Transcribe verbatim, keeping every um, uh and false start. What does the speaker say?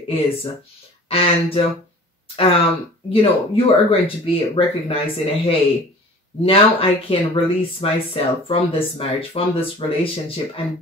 Is. And, uh, um, you know, you are going to be recognizing, hey, now I can release myself from this marriage, from this relationship, and